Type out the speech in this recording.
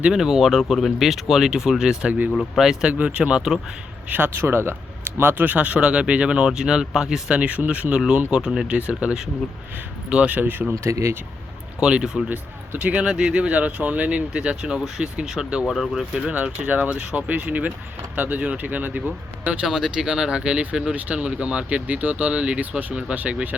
দিবেন এবং অর্ডার করবেন। Best quality full dress থাকবে এগুলো। প্রাইস থাকবে হচ্ছে মাত্র 700 টাকা। মাত্র 700 টাকায় পেয়ে যাবেন অরিজিনাল পাকিস্তানি সুন্দর সুন্দর লোন কটনের ড্রেসের কালেকশনগুলো দোয়া শাড়ি শোরুম থেকে। এই যে quality full dress. তো ঠিকানা দিয়ে দেবে, যারা হচ্ছে অনলাইনে নিতে চাচ্ছেন অবশ্যই স্ক্রিনশট দিয়ে অর্ডার করে ফেলবেন। আর হচ্ছে যারা আমাদের শপে এসে নেবেন তাদের জন্য ঠিকানা দিব। এটা হচ্ছে আমাদের ঠিকানা, Dhaka elephant road, eastern Mallika market, দ্বিতীয় তলা, লেডিস ওয়াশরুমের পাশে 1/7।